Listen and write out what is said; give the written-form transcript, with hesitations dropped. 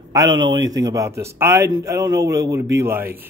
I don't know anything about this. I don't know what it would be like.